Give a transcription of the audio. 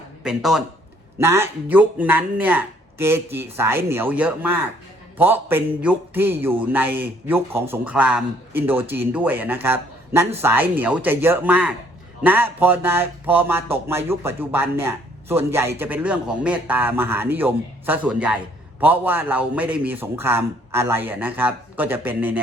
เป็นต้น นะยุคนั้นเนี่ยเกจิสายเหนียวเยอะมาก เพราะเป็นยุคที่อยู่ในยุคของสงครามอินโดจีนด้วยนะครับ นั้นสายเหนียวจะเยอะมากนะพอมาตกมายุคปัจจุบันเนี่ยส่วนใหญ่จะเป็นเรื่องของเมตตามหานิยมซะส่วนใหญ่ เพราะว่าเราไม่ได้มีสงครามอะไรนะครับ ก็จะเป็นในแน